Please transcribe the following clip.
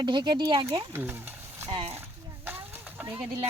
ঢেকে দিই আগে। হ্যাঁ, ঢেকে দিলে।